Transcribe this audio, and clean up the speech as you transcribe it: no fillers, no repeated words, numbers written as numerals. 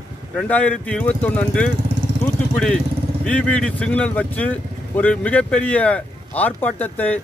2021 அன்று தூத்துக்குடி விவிடி சிக்னல் வச்சு ஒரு மிகப்பெரிய ஆர்ப்பாட்டத்தை.